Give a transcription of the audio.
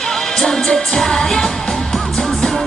전체 차렷.